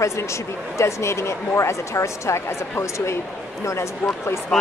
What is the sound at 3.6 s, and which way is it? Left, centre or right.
Speech, left.